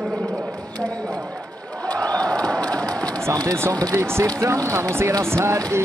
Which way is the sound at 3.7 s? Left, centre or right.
Right.